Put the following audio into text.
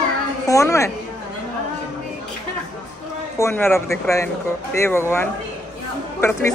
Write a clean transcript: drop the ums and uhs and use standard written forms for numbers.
Phone में रब दिख रहा है इनको। हे भगवान, पृथ्वी।